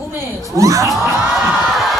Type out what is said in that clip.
꿈에.